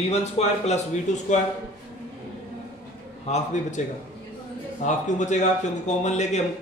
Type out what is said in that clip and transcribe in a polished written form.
V1 square plus V2 square, half भी बचेगा। Half क्यों बचेगा? क्योंकि कॉमन लेके हम।